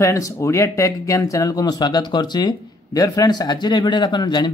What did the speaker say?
Friends, Odia take ଜ୍ଞାନ ଚ୍ୟାନେଲକୁ ମୁଁ ସ୍ୱାଗତ କରୁଛି। ଡିୟର ଫ୍ରେଣ୍ଡସ୍, ଆଜିର ଏ ଭିଡ଼ିଓରେ ଆପଣ ଜାଣିବେ।